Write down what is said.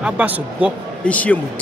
Abasobɔ nhyiamudi.